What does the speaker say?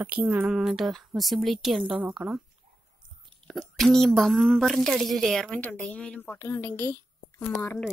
Working ആണ്. എന്നിട്ട് visibility ഉണ്ടോ നോക്കണം. പിന്നെ ഈ ബമ്പറിന്റെ അടിയിൽ ഒരു എയർവെന്റ് ഉണ്ട്. അതിനും പൊട്ടലുണ്ടെങ്കിൽ മാറേണ്ടി വരും.